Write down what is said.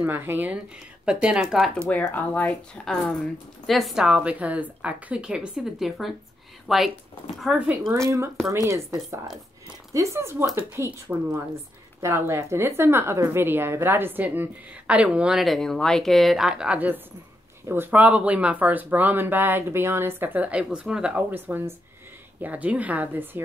My hand, but then I got to where I liked this style because I could carry. See the difference? Like, perfect room for me is this size. This is what the peach one was that I left, and it's in my other video, but I didn't want it. I didn't like it. It was probably my first Brahmin bag, to be honest. It was one of the oldest ones. Yeah, I do have this here.